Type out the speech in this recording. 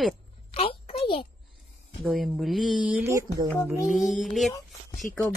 Ay, kuya. Goin Bulilit, Goin Bulilit. Chico.